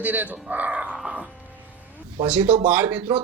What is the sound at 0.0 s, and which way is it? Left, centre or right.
Speech, right.